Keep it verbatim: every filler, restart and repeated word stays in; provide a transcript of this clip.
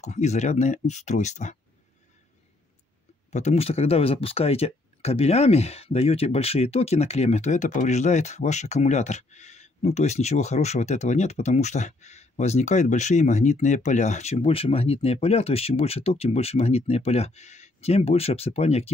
И зарядное устройство. Потому что когда вы запускаете кабелями, даете большие токи на клеммы, то это повреждает ваш аккумулятор. Ну, то есть ничего хорошего от этого нет, потому что возникают большие магнитные поля. Чем больше магнитные поля, то есть чем больше ток, тем больше магнитные поля, тем больше обсыпание активности.